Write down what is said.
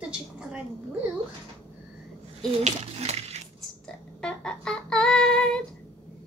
The chicken glue is.